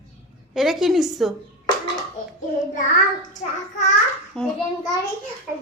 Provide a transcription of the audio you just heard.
এটা কি নিচ্ছ? লাল টাকা গাড়ি।